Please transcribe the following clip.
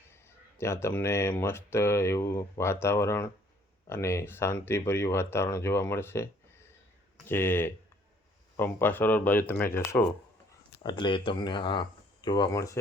ત્યાં તમને મસ્ત એવું વાતાવરણ અને શાંતિભર્યું વાતાવરણ જોવા મળશે. જે પંપા સરોવર બાજુ તમે જશો એટલે તમને આ જોવા મળશે.